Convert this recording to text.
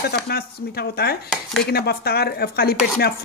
का तो अपना मीठा होता है, लेकिन अब अफ्तार खाली पेट में आप।